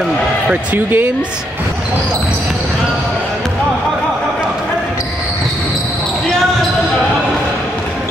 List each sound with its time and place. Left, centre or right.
0.7 s speech: right